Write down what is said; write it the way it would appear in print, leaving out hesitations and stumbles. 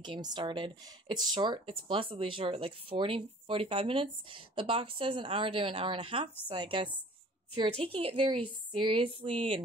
Game started. It's short. It's blessedly short, like 40, 45 minutes. The box says an hour to an hour and a half, so I guess if you're taking it very seriously and